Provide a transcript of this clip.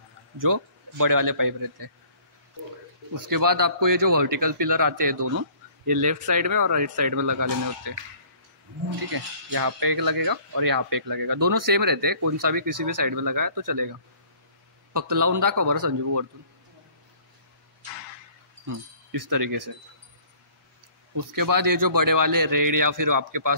जो बड़े वाले पाइप रहते हैं। उसके बाद आपको ये जो वर्टिकल पिलर आते हैं दोनों, ये लेफ्ट साइड में और राइट साइड में लगा लेने होते हैं, ठीक है। यहाँ पे एक लगेगा और यहाँ पे एक लगेगा, दोनों सेम रहते हैं, कौन सा भी किसी भी साइड में लगाया तो चलेगा। फक्त लावून दाखवा बरं संजीव वरतून, इस तरीके से। उसके बाद ये जो बड़े वाले रेड या फिर आपके पास।